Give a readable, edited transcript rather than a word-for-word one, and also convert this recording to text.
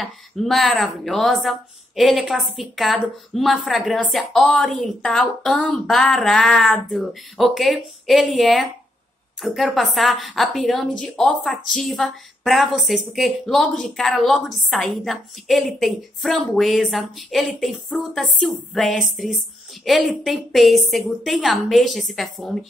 Maravilhosa. Ele é classificado uma fragrância oriental ambarado, ok? Ele é... Eu quero passar a pirâmide olfativa para vocês, porque logo de cara, logo de saída, ele tem framboesa, ele tem frutas silvestres, ele tem pêssego, tem ameixa esse perfume.